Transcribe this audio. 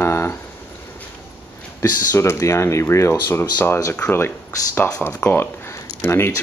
This is sort of the only real sort of size acrylic stuff I've got, and I need to